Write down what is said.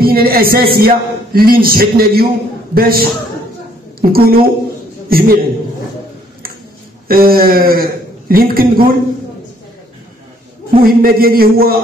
الأساسية اللي نجحتنا اليوم باش نكونوا جميعا. اللي يمكن نقول مهمة ديالي هو.